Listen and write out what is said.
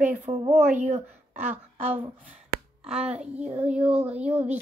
Ready for war, you'll be.